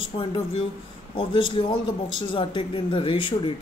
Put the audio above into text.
Point of view, obviously all the boxes are ticked in the ratio data.